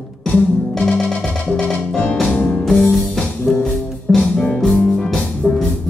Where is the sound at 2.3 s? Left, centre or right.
Left.